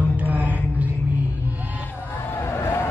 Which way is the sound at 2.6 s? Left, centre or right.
Left.